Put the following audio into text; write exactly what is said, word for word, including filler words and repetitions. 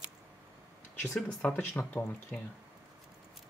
Часы достаточно тонкие.